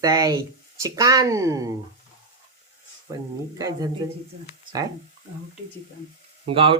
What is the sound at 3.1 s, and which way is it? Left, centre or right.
Speech, centre.